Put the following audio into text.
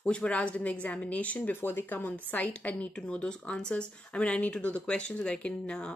which were asked in the examination before they come on the site. I need to know those answers. I mean, I need to know the questions so that I can